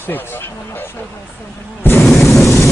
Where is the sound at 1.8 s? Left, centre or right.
Left.